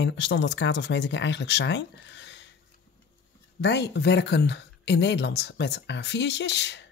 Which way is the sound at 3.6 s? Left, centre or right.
Left.